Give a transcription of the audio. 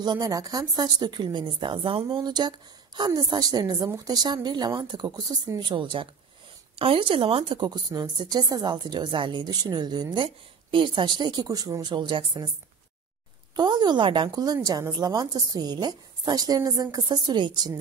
Kullanarak hem saç dökülmenizde azalma olacak hem de saçlarınıza muhteşem bir lavanta kokusu sinmiş olacak. Ayrıca lavanta kokusunun stres azaltıcı özelliği düşünüldüğünde bir taşla iki kuş vurmuş olacaksınız. Doğal yollardan kullanacağınız lavanta suyu ile saçlarınızın kısa süre içinde